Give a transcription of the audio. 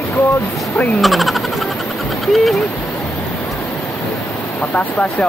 Cold Spring. Pataas-taas siya.